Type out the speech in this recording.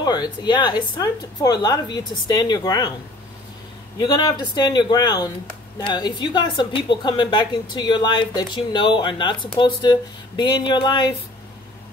Swords. Yeah, it's time for a lot of you to stand your ground. You're going to have to stand your ground. Now, if you got some people coming back into your life that you know are not supposed to be in your life,